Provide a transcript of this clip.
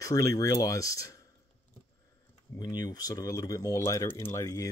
truly realized when you sort of a little bit more later in later years.